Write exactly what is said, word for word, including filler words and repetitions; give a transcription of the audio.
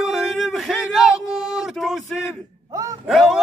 البخيل غور توسيد.